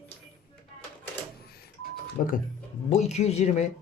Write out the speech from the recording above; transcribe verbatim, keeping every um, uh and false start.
Bakın bu iki yüz yirmi.